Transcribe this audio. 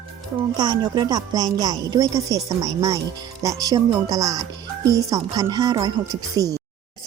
โครงการยกระดับแปลงใหญ่ด้วยเกษตรสมัยใหม่ และเชื่อมโยงตลาด ปี 2564